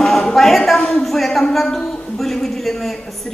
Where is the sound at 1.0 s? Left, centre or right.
Centre.